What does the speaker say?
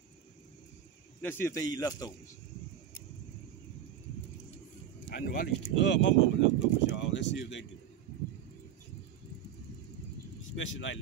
Let's see if they eat leftovers. I know I used to love my mama leftovers, y'all. Let's see if they do. Especially like